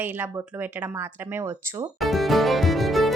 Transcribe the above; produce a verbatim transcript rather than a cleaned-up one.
ఇలా బొట్లు పెట్టడం మాత్రమే వచ్చు.